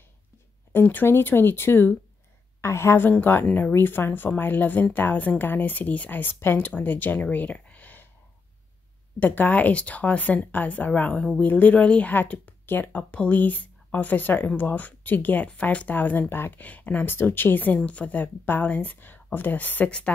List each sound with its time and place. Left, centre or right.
0.7 s a woman's voice: left
9.2 s speech: left